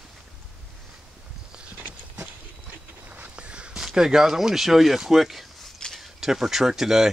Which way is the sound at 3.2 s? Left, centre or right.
Right.